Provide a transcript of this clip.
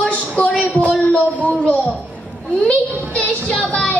করে বলল বুড়ো, মিথ্যে সবাই।